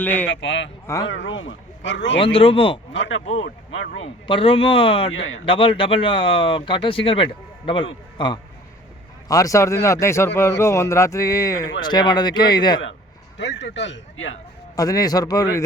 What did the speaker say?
ಅಲ್ಲಿ ಹಾಂ. Per room. ಒಂದು room. Not a boat, one room. Per room, double double cot, single bed, double. ಹಾಂ, 6,000ದಿಂದ 15,000 ರೂಪಾಯಿವರೆಗೂ ಒಂದು ರಾತ್ರಿ ಸ್ಟೇ ಮಾಡೋದಕ್ಕೆ ಇದೆ. 12 to 12. Yeah. 15,000 ರೂಪಾಯಿ ಇದೆ.